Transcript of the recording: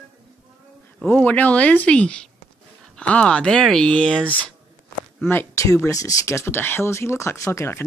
Oh, what the hell is he? Ah, there he is. Mike Tuberous disgust. What the hell does he look like? Fucking like a